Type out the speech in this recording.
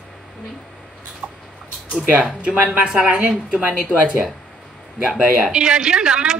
Udah, cuman masalahnya cuman itu aja. Nggak bayar. Iya, dia nggak mau.